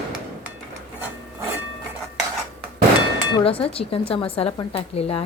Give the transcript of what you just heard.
थोडासा चिकनचा मसाला पण टाकलेला आहे.